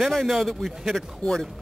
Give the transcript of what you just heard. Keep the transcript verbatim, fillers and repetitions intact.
Then I know that we've hit a chord.